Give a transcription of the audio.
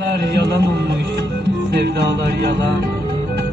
Yalan olmuş, sevdalar yalan.